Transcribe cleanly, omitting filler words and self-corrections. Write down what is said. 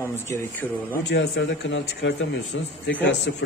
Gerekiyor oradan. Bu cihazlarda kanal çıkartamıyorsunuz. Tekrar sıfır.